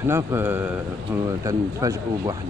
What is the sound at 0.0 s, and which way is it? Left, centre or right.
Speech, centre.